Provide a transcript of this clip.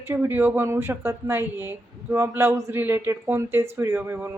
Video बनवू शकत नाही आहे किंवा ब्लाऊज रिलेटेड कोणतेच व्हिडिओ मी बनवू.